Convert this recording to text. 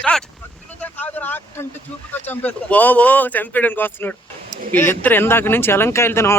Start. ఓ చంపేయడానికి వస్తున్నాడు. వీళ్ళిద్దరు ఎందాక నుంచి ఎలంకాయలతో.